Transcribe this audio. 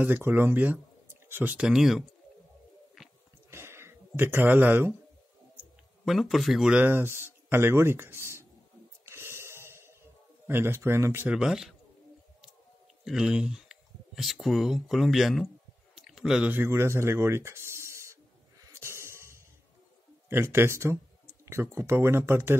De Colombia sostenido de cada lado, bueno, por figuras alegóricas. Ahí las pueden observar. El escudo colombiano por las dos figuras alegóricas. El texto, que ocupa buena parte.